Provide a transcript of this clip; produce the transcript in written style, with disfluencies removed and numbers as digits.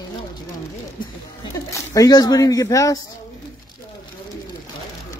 Are you guys waiting to get past?